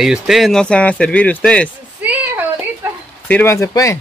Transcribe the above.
¿Y ustedes no se van a servir ustedes? Sí, ahorita. Sírvanse pues.